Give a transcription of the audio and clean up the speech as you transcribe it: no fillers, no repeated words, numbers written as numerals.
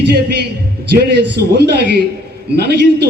BJP JDS ಒಂದಾಗಿ ನನಗಿಂತೂ.